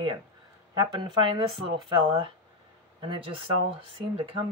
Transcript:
And happened to find this little fella, and it just all seemed to come